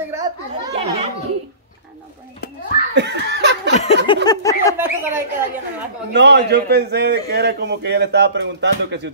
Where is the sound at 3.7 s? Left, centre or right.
Left.